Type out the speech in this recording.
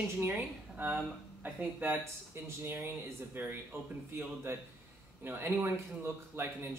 Engineering. I think that engineering is a very open field that anyone can look like an engineer.